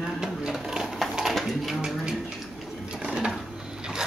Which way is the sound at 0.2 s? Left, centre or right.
Centre.